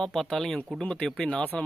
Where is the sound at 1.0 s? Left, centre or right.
Centre.